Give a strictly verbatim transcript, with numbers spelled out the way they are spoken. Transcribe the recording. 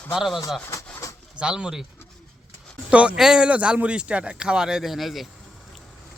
বারো বাজা ঝালমুড়ি। তো এই হলো ঝালমুড়ি স্টার্ট খাবার, এই দেখেন এই যে।